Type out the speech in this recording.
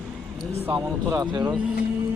İstanbul'u tur atıyoruz.